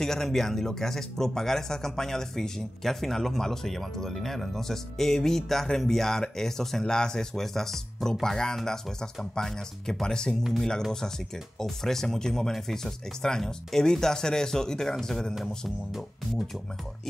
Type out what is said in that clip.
Sigue reenviando y lo que hace es propagar estas campañas de phishing que al final los malos se llevan todo el dinero. Entonces evita reenviar estos enlaces o estas propagandas o estas campañas que parecen muy milagrosas y que ofrecen muchísimos beneficios extraños. Evita hacer eso y te garantizo que tendremos un mundo mucho mejor.